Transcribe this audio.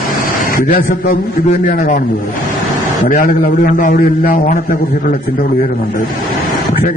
വിദേശത്തും ഇത് തന്നെയാണ് കാണുന്നത്. മലയാളികൾ എവിടെയുണ്ടോ അവിടെയെല്ലാം ഓണത്തെക്കുറിച്ചിട്ടുള്ള ചിന്തകൾ ഉയരുന്നുണ്ട്. പക്ഷേ